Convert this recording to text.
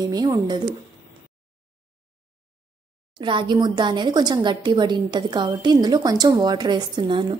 ఏమీ ఉండదు. రాగి ముద్ద అనేది కొంచెం గట్టిపడి ఉంటుంది కాబట్టి ఇందులో కొంచెం వాటర్ వేస్తున్నాను.